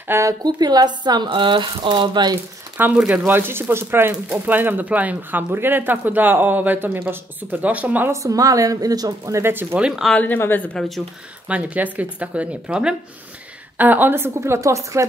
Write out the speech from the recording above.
Kupila sam ovaj hamburger brojčiće, pošto planiram da pravim hamburgere, tako da to mi je baš super došlo. Malo su male, inače one veće volim, ali nema veze, pravit ću manje pljeskavice, tako da nije problem. Onda sam kupila tost hleb.